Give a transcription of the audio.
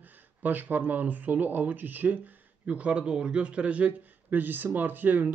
Baş parmağının solu avuç içi yukarı doğru gösterecek ve cisim artı Y yönünde.